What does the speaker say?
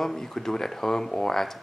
You could do it at home or at